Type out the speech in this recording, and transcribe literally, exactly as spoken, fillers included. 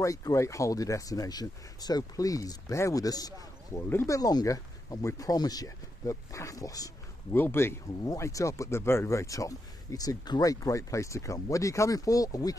Great, great holiday destination. So please bear with us for a little bit longer, and we promise you that Paphos will be right up at the very, very top. It's a great, great place to come. Whether you're coming for a week.